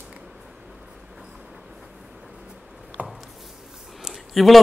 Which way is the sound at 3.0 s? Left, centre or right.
Right.